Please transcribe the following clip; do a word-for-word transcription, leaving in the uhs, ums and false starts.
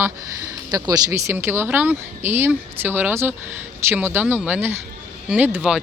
Також вісім кілограм, і цього разу чемодан у мене не два.